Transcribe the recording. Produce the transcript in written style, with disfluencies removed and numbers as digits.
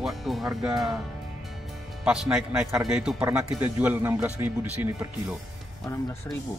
Waktu harga pas naik-naik harga itu pernah kita jual 16.000 di sini per kilo. Oh, 16.000.